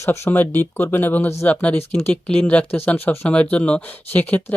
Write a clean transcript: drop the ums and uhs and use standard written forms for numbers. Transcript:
সবসময় ডিপ করবেন এবং হচ্ছে আপনার স্কিনকে ক্লিন রাখতে চান সবসময়ের জন্য, সেক্ষেত্রে।